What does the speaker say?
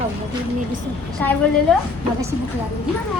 काय बोललेलं? मगाशी भूक लागली.